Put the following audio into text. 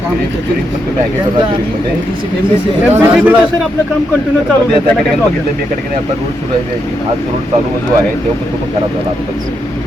Curing पण तुम्ही आहे का करणार क्युरिंगमध्ये? MPCB sir, आपलं काम कंटिन्यू चालू आहे, त्याला मध्ये आता एका ठिकाणी काय प्रॉब्लेम? बघितलं मी, एका ठिकाणी आता रोड सुरू आहे, आज रोड चालू जो आहे तेव्हा पण तो पण खराब झाला आताच.